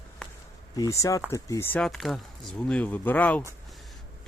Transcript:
50-ка, 50-ка, дзвонив, вибирав.